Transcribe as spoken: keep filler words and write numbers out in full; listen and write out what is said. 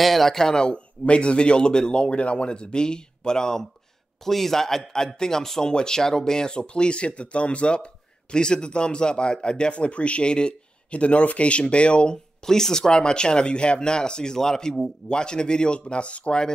And I kind of made this video a little bit longer than I wanted it to be, but um, please, I, I, I think I'm somewhat shadow banned, so please hit the thumbs up. Please hit the thumbs up. I, I definitely appreciate it. Hit the notification bell. Please subscribe to my channel if you have not. I see there's a lot of people watching the videos but not subscribing.